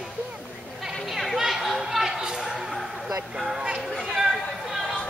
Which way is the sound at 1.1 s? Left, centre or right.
Centre.